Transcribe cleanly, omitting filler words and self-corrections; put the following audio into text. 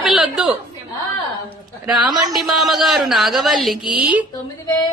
పిల్లొద్దు. రామండి మామగారు నాగవల్లికి. 9.